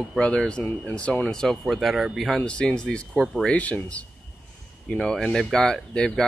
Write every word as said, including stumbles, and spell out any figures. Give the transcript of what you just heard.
Brothers and, and so on and so forth that are behind the scenes, these corporations, you know, and they've got they've got.